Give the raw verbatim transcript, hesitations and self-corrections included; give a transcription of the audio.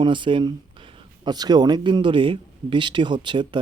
আছেন? আজকে অনেক দিন ধরে বৃষ্টি হচ্ছে, তাই।